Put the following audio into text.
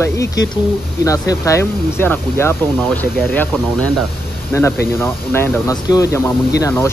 Hii kitu ina save time. Msee anakuja hapa, unaosha gari yako na unaenda penye unaenda. Unasikia huyo jamaa mwingine anaosha.